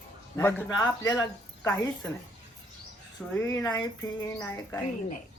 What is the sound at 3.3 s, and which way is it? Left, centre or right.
Speech, centre.